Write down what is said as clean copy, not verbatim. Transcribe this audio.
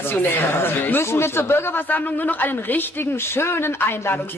Müssen wir zur Bürgerversammlung nur noch einen richtigen, schönen Einladungsbrief.